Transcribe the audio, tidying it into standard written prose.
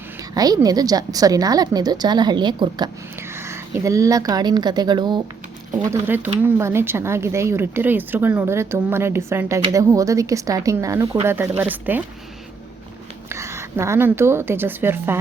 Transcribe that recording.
ಐದನೇದು ಸಾರಿ, ನಾಲ್ಕನೇದು ಜಾಲಹಳ್ಳಿಯ ಕುರ್ಕ. ಇದೆಲ್ಲ ಕಾಡಿನ ಕತೆಗಳು ಓದಿದ್ರೆ ತುಂಬಾ ಚೆನ್ನಾಗಿದೆ. ಇವ್ರು ಇಟ್ಟಿರೋ ಹೆಸ್ರುಗಳು ನೋಡಿದ್ರೆ ತುಂಬಾ ಡಿಫ್ರೆಂಟ್ ಆಗಿದೆ. ಓದೋದಕ್ಕೆ ಸ್ಟಾರ್ಟಿಂಗ್ ನಾನು ಕೂಡ ತಡವರಿಸ್ದೆ. ನಾನಂತೂ ತೇಜಸ್ವಿಯವ್ರ ಫ್ಯಾನ್.